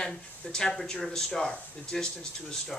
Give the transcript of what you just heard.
The temperature of a star, the distance to a star.